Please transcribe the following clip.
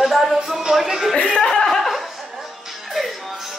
Kadar yolun boşa gitti.